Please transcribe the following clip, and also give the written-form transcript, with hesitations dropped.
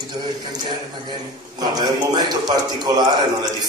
Dover cambiare magari. No, ma è un momento particolare, non è difficile.